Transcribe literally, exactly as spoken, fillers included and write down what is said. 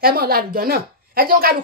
Ẹ mọ̀ lálùjọ náà, ẹ jẹ́ kálukú.